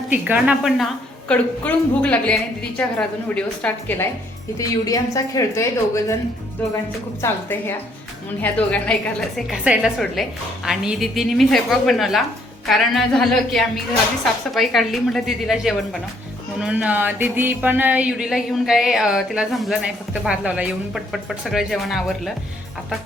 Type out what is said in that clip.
तिघांना पण ना कडकडून भूक लागली आणि दिदीच्या घरातून व्हिडिओ स्टार्ट केलाय. इथे युडी आमचा खेळतोय. दोघं जण, दोघांचं खूप चालतंय ह्या, म्हणून ह्या दोघांना एका साईडला सोडलंय आणि दिदीने मी स्वयंपाक बनवला, कारण झालं की आम्ही घरातली साफसफाई काढली, म्हटलं दिदीला जेवण बनव म्हणून. दिदी पण युडीला घेऊन काय तिला जमलं नाही, फक्त भात लावला. येऊन पटपटपट सगळं जेवण आवरलं आता.